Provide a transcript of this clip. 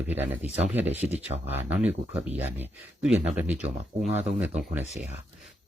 ဖြစ်တာနဲ့ဒီစောင်းဖြတ်တဲ့816ဟာနောက်နှစ်ကိုထွက်ပြီးရနဲ့သူ့ရဲ့နောက်တစ်နှစ်ကျော်မှာ953နဲ့390ဟာ။